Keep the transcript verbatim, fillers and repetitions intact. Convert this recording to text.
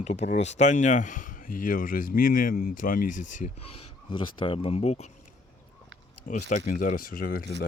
То проростання, є вже зміни, два місяці зростає бамбук. Ось так він зараз вже виглядає.